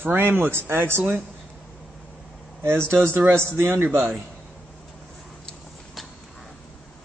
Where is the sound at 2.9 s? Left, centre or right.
Right.